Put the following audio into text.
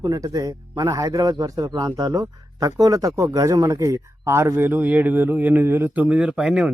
చూసుకున్నట్టయితే మన హైదరాబాద్ పరిసర ప్రాంతాల్లో తక్కువలో తక్కువ గజం మనకి 6,000, 7,000, 8,000, 9,000 పైనే ఉంది.